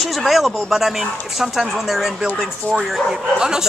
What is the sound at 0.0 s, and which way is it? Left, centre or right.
Speech, centre.